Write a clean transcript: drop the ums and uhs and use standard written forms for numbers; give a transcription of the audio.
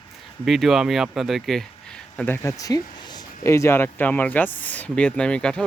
Video আমি আপনাদেরকে দেখাচ্ছি। এই যে আর একটা আমার গাছ, ভিয়েতনামি কাঁঠাল।